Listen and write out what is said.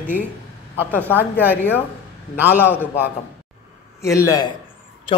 அத்த சாஞ்சாரியோ நாலாவது பாகம். எல்ல.